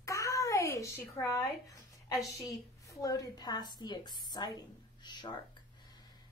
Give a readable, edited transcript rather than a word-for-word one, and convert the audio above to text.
Sky, she cried as she floated past the exciting shark.